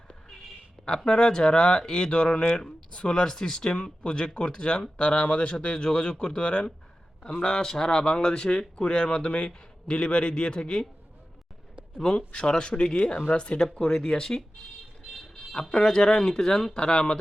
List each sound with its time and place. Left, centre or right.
0.9 s speech: left
12.1 s speech: left
15.7 s speech: centre